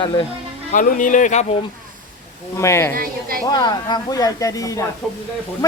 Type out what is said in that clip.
เลยเอารุ่นนี้เลยครับผม แม่ เพราะว่าทางผู้ใหญ่ใจดีเนี่ย ชมได้ผล